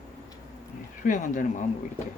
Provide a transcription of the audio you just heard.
수양한다는 마음으로 이렇게.